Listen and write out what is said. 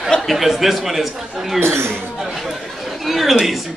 Because this one is clearly, clearly.